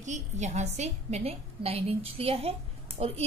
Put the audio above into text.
कि यहाँ से मैंने 9 इंच लिया है और।